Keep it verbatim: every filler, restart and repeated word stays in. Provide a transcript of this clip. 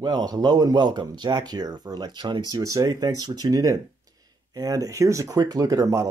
Well, hello and welcome. Jack here for Electronics U S A. Thanks for tuning in. And here's a quick look at our Model